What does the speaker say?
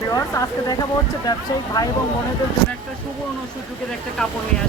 Viewers, আজকে দেখাবো হচ্ছে ব্যবসায়িক ভাই এবং বোনেদের জন্য একটা সুবর্ণ সুযোগের একটা কাপড় নিয়ে।